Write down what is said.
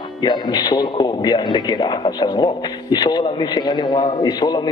Ia Isolko bia indake ra·aha ka·sarang mo. Isol angni seng·ani ong·a, Isol angni